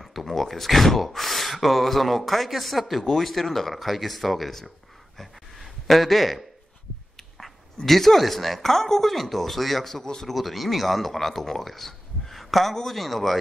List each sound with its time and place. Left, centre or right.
0.0 s speech: centre
5.1 s a sound: centre
7.3 s speech: centre
9.9 s speech: left
10.3 s speech: centre